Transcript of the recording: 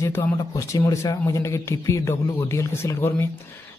ଯେହେତୁ ଆମରଟା ପଶ୍ଚିମ ଓଡ଼ିଶା, ମୁଇଁ ଯେନ୍ଟାକି TPWODL କେ ସିଲେକ୍ଟ କରମି।